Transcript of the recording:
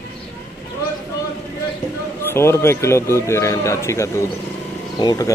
100 रुपये किलो दूध दे रहे हैं डाची का दूध, ऊँट का।